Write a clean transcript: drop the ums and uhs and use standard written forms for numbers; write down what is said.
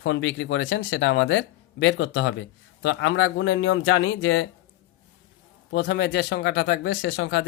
Phone বিক্রি করেছেন সেটা আমাদের বের করতে হবে। তো আমরা গুণের নিয়ম জানি যে প্রথমে যে সংখ্যাটা থাকবে সে সংখ্যা।